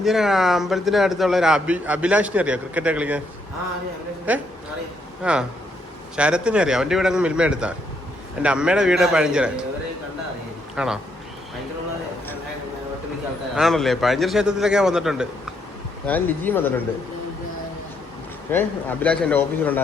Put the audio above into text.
പഴഞ്ചിറ അമ്പലത്തിന് അടുത്തുള്ള ഒരു അഭിലാഷിനെ അറിയാം? ക്രിക്കറ്റ് കളിക്കാൻ. ആ, ശരത്തിനെ അറിയാം. അവന്റെ വീട് അങ്ങ് മിൽമ എടുത്താ. എന്റെ അമ്മയുടെ വീട് പഴഞ്ചിറ. ആണോ? ആണല്ലേ? പഴഞ്ചിറ ക്ഷേത്രത്തിലൊക്കെ വന്നിട്ടുണ്ട്. ഞാൻ ലിജിയും വന്നിട്ടുണ്ട്. അഭിലാഷ് എന്റെ ഓഫീസിലുണ്ട്.